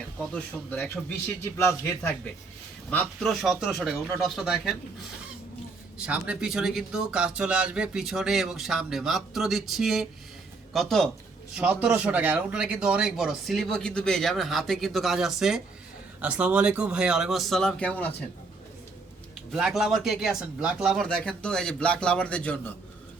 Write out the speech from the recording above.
কত সুন্দর, 120 ইঞ্চি প্লাস ঘের থাকবে, মাত্র 1700 টাকা। অন্য টসটা দেখেন, সামনে পিছনে কিন্তু কাজ চলে আসবে, পিছনে এবং সামনে। মাত্র দিচ্ছি কত? 1700 টাকা। আর ওনারা কিন্তু অনেক বড়, স্লিপও কিন্তু পেয়ে যাবেন, হাতে কিন্তু কাজ আছে। আসসালামু আলাইকুম ভাই। ওয়ালাইকুম আসসালাম, কেমন আছেন? ব্ল্যাক লাভার কে কে আছেন? ব্ল্যাক লাভার দেখেন তো, এই যে ব্ল্যাক লাভারদের জন্য।